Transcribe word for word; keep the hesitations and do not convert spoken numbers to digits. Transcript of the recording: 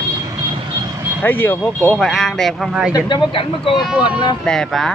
Thấy vừa phố cổ Hội An đẹp không hai Vĩnh? Trong bối cảnh mới cô cô hình đẹp hả?